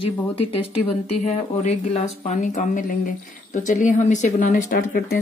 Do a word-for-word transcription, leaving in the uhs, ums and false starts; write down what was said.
बहुत ही टेस्टी बनती है और एक गिलास पानी काम में लेंगे। तो चलिए हम इसे बनाने स्टार्ट करते हैं।